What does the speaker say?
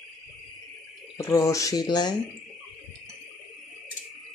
Roșiile.